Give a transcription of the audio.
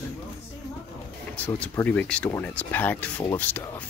So it's a pretty big store and it's packed full of stuff.